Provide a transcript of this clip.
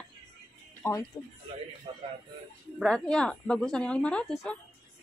Oh, itu. Kalau ini 400. Berarti ya bagusan yang 500 lah.